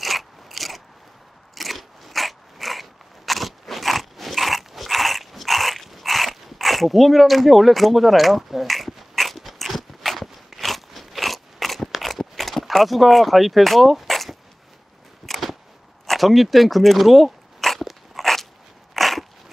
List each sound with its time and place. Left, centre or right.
0.0 s mechanisms: centre
1.5 s biting: centre
11.9 s crunch: centre
12.6 s speech: centre
15.2 s a sound: centre
16.1 s speech: centre
17.6 s dog: centre
17.8 s crunch: centre
18.9 s dog: centre